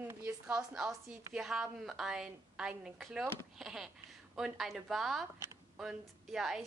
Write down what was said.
Wie es draußen aussieht. Wir haben einen eigenen Club und eine Bar. Und ja, eigentlich